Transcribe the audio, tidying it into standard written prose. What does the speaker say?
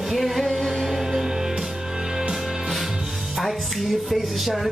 Yeah. I can see your face is shining.